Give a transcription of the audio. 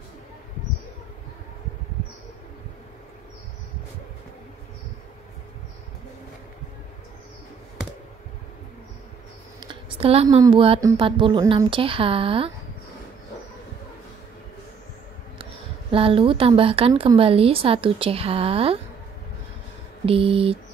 Setelah membuat 46 CH, lalu tambahkan kembali 1 CH di